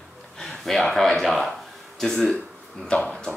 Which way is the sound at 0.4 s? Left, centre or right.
Centre.